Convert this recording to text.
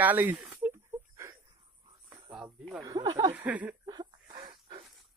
Kali. Babi, babi.